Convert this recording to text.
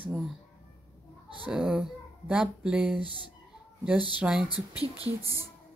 So that place, just trying to pick it.